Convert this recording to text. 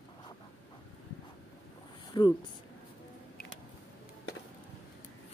Fruits.